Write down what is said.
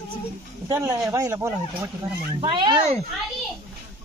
त्यांना बाईला बोला होतं वटी भरा म्हणून.